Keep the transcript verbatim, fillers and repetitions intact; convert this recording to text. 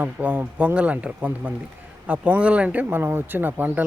పొంగల్ అంటారు కొంతమంది. ఆ పొంగల్ అంటే మనం వచ్చిన పంటలు.